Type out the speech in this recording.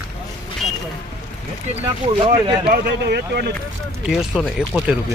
વેચી જ નાખવું, વ્યવસ્થિત ભાવ થાય તો વેચવાનું. 1371 રૂપિયા.